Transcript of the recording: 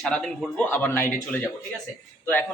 সারাদিন ঘুরবো, আবার নাইটে চলে যাবো, ঠিক আছে? তো এখন।